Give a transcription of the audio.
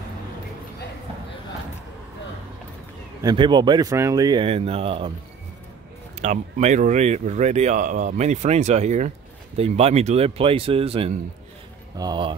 And people are very friendly, and I made already many friends out here. They invite me to their places, and